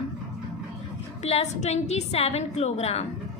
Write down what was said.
plus 27 kilogram.